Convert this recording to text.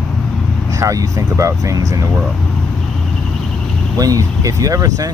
how you think about things in the world. If you ever sense